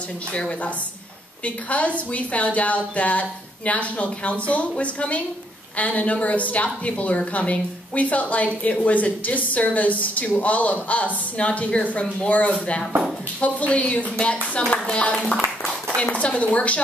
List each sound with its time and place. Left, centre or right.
1.4 s a woman's voice: left